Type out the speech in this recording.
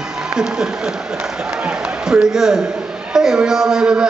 Pretty good. Hey, we all made it back.